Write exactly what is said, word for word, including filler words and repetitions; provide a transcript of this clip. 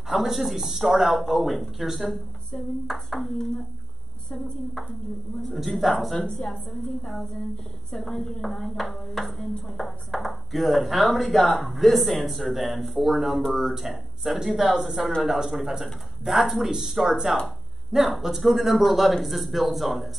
How much does he start out owing, Kirsten? Seventeen, seventeen hundred. seventeen thousand. Yeah, seventeen thousand seven hundred and nine dollars and twenty-five cents. Good. How many got this answer then for number ten? seventeen thousand seven hundred nine dollars and twenty-five cents. That's what he starts out. Now, let's go to number eleven because this builds on this.